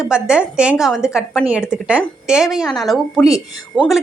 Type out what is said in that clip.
பத்த தேங்காய் வந்து கட் பண்ணி எடுத்துக்கிட்டேன். தேவையான அளவு புளி உங்களுக்கு.